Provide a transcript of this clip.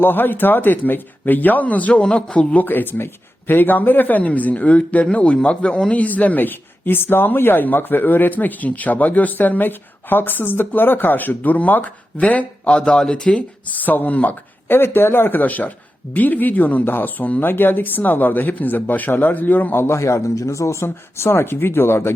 Allah'a itaat etmek ve yalnızca ona kulluk etmek. Peygamber Efendimizin öğütlerine uymak ve onu izlemek, İslam'ı yaymak ve öğretmek için çaba göstermek, haksızlıklara karşı durmak ve adaleti savunmak. Evet değerli arkadaşlar, bir videonun daha sonuna geldik. Sınavlarda hepinize başarılar diliyorum. Allah yardımcınız olsun. Sonraki videolarda